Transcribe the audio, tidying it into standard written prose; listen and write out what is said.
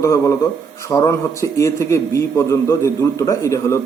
হবে বলতো? সরণ হচ্ছে এ থেকে বি পর্যন্ত যে দূরত্বটা, এটা হলো।